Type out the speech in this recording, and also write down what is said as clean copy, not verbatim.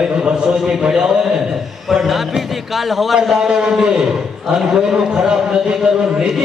વર્ષોથી પડ્યા હોય ને, પણ નાભીથી કાલ હવાર દાડો ઉગે અને કોઈનું ખરાબ નથી કરવું. નીતિ.